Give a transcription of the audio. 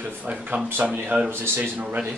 Have overcome so many hurdles this season already.